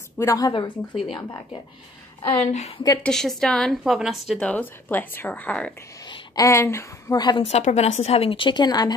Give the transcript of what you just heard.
We don't have everything completely unpacked yet. And get dishes done. Well, Vanessa did those. Bless her heart. And we're having supper. Vanessa's having a chicken. I'm